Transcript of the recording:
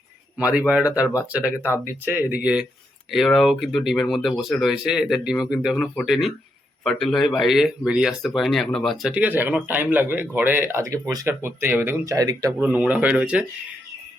মাদি পায়রাটা তার বাচ্চাটাকে তাপ দিচ্ছে। এদিকে এরাও কিন্তু ডিমের মধ্যে বসে রয়েছে, এদের ডিমও কিন্তু এখনো ফোটেনি, ফার্টিল হয়ে বাইরে বেরিয়ে আসতে পারেনি এখনো বাচ্চা, ঠিক আছে? এখনো টাইম লাগবে, ঘরে আজকে পরিষ্কার করতেই হবে। দেখুন চারিদিকটা পুরো নোংরা হয়ে রয়েছে।